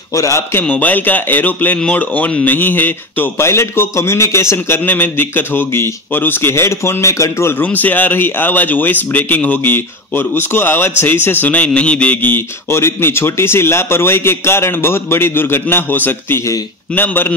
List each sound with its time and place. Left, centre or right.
0.1 s a man's voice: left
0.6 s speech: left
3.3 s speech: left
4.8 s speech: left
7.6 s speech: left